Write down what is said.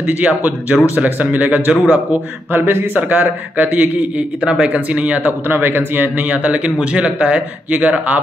दीजिए, आपको जरूर सिलेक्शन मिलेगा, जरूर आपको। भले की सरकार कहती है कि इतना वैकेंसी नहीं आता, उतना वैकेंसी नहीं आता, लेकिन मुझे लगता है कि अगर आप